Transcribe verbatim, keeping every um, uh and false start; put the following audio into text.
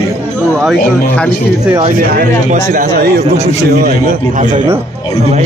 अहिलेको खाली सिट चाहिँ अहिले आएर बसिरहेको छ है। यो को चाहिँ हो होइन, थाहा छैन।